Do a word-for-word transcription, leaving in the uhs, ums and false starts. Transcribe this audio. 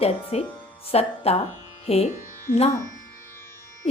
त्याचे सत्ता हे नाव.